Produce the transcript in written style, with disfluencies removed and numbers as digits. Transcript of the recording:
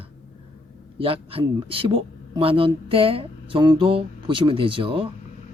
약 한 15만원대 정도 보시면 되죠.